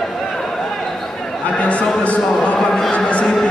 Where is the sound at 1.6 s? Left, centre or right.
Left.